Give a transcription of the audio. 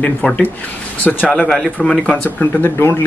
1940. So చాలా value for money concept ఉంటుంది. Don't.